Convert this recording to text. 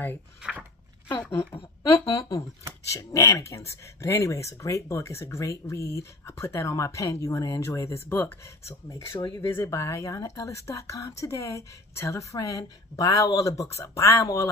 Right. Shenanigans. But anyway, it's a great book. It's a great read. I put that on my pen. You're going to enjoy this book. So make sure you visit buyayanaellis.com today. Tell a friend. Buy all the books up. Buy them all.